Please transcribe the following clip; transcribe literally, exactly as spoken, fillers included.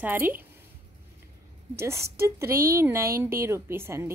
Sari just three ninety rupees అండి.